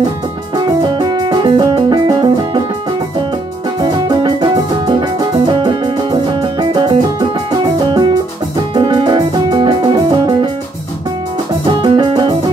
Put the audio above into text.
(no speech)